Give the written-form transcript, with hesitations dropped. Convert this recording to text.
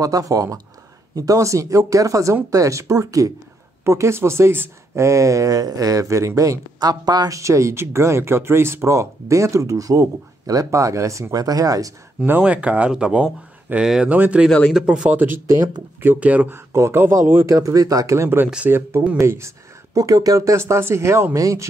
Plataforma. Então, assim, eu quero fazer um teste. Por quê? Porque se vocês verem bem, a parte aí de ganho, que é o Trace Pro, dentro do jogo, ela é paga, ela é R$ 50. Não é caro, tá bom? Não entrei nela ainda por falta de tempo, porque eu quero colocar o valor, eu quero aproveitar, que lembrando que isso aí é por um mês. Porque eu quero testar se realmente